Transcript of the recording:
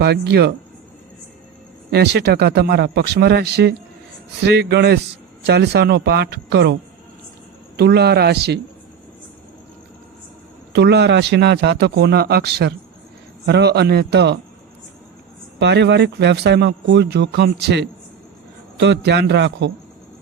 ભાગ્ય 80% તમારા પક્ષમાં રહેશે. શ્રી ગણેશ ચાલીસાનો પાઠ કરો. તુલા રાશિ. તુલા રાશિના જાતકોના અક્ષર ર અને ત. પારિવારિક વ્યવસાયમાં કોઈ જોખમ છે તો ધ્યાન રાખો.